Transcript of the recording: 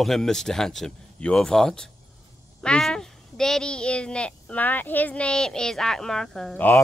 Him Mr. Handsome. Your what? My daddy is his name is Ak Marcos.